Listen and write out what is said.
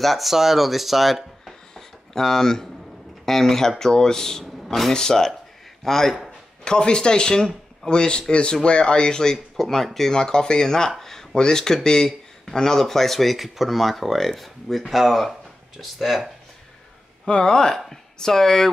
That side or this side. And we have drawers on this side. Coffee station, which is where I usually do my coffee and that. Well, this could be another place where you could put a microwave with power just there. All right, so